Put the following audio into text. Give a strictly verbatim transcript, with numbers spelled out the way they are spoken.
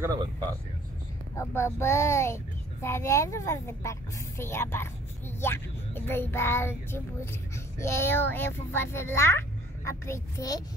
Gravando, fala. Ô, mamãe, tá vendo fazer baguncinha, baguncinha? E daí para de música. E aí eu, eu vou fazer lá, apertei.